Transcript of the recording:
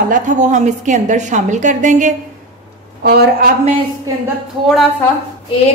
था वो हम इसके अंदर शामिल कर देंगे। और अब मैं इसके अंदर थोड़ा सा 1